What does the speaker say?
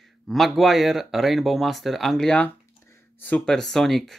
Maguire, Rainbow Master Anglia. Super Sonic.